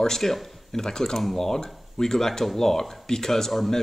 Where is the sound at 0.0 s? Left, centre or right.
Centre.